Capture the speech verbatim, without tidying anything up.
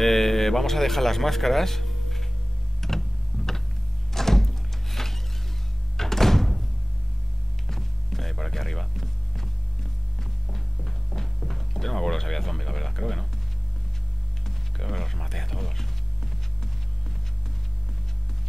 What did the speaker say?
Eh, vamos a dejar las máscaras. Eh, por aquí arriba. Yo no me acuerdo si había zombies, la verdad. Creo que no. Creo que los maté a todos.